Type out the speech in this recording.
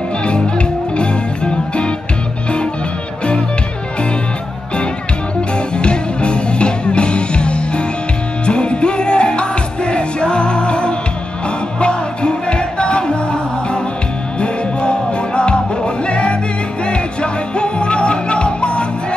যদি ফিরে আসতে চাও আবার ঘুরে দাঁড়াও, দেব না বলে দিতে চাই পুরনো।